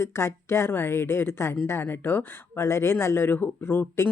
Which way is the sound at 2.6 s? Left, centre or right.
Left.